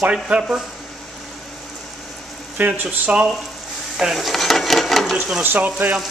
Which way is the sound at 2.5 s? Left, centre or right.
Right.